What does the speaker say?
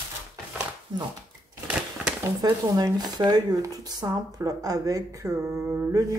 Non. En fait, on a une feuille toute simple avec le